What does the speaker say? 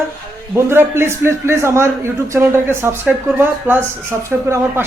বন্ধুরা, please please please আমার YouTube চ্যানেলটাকে সাবস্ক্রাইব করবা, প্লাস সাবস্ক্রাইব করে আমার পাশে।